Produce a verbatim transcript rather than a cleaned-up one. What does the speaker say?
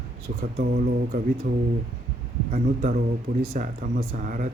สุคโตโลกวิทู อนุตตโรปุริสธรรมสาร